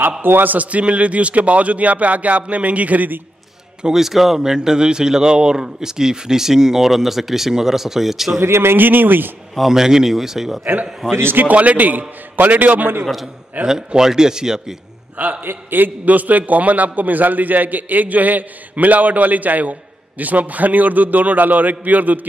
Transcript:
आपको वहाँ सस्ती मिल रही थी, उसके बावजूद यहाँ पे आके आपने महंगी खरीदी। क्योंकि इसका मेंटेनेंस भी सही लगा और इसकी फिनिशिंग और अंदर से क्रीसिंग वगैरह सब सही अच्छी है। तो फिर ये महंगी नहीं हुई? हाँ, महंगी नहीं हुई, सही बात है ना? हाँ, फिर इसकी quality of money है, क्वालिटी अच्छी है आपकी। हाँ, एक दोस्तों एक कॉमन आपको मिसाल दी जाए कि एक जो है मिलावट वाली चाय हो जिसमें पानी और दूध दोनों डालो और एक प्योर दूध की।